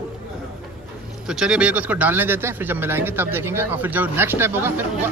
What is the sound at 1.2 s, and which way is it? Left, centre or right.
A man's voice, centre.